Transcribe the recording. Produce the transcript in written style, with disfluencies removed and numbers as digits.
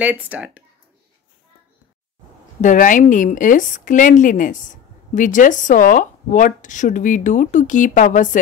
Let's start. The rhyme name is Cleanliness. We just saw what should we do to keep ourselves